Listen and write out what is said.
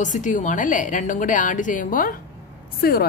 പോസിറ്റീവുമാണ് അല്ലേ? രണ്ടും കൂടെ ആഡ് ചെയ്യുമ്പോൾ 0.